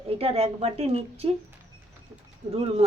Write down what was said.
এটার এক বাটি নিচ্ছি রুল।